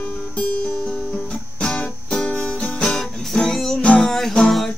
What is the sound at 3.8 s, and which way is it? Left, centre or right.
Music, left.